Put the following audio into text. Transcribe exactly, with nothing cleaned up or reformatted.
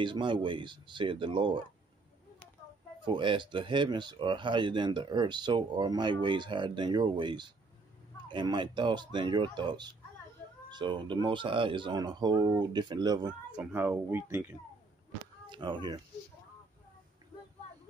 My ways, said the Lord. For as the heavens are higher than the earth, so are my ways higher than your ways, and my thoughts than your thoughts. So the Most High is on a whole different level from how we thinking out here.